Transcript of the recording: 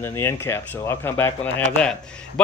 And then the end cap. So I'll come back when I have that.